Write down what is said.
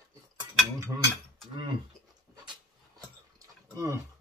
Mm-hmm. Mm. Mm.